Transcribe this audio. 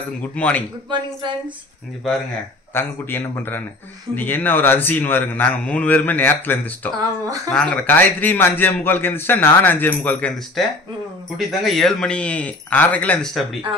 Good morning. Good morning friends. இங்க பாருங்க தங்கக்குட்டி என்ன பண்றான்னு. இன்னைக்கு என்ன ஒரு அதிசயம் பாருங்க. நாங்க 3 பேருமே நேரத்துல எந்திரிச்சிட்டோம். நாங்க காயத்ரி 5:45 எந்திரிச்சிட்டேன், நான் 5:45 எந்திரிச்சிட்டேன். குட்டி தங்க 7 மணி 6:30 எந்திரிச்சிட்டேன். அப்படி.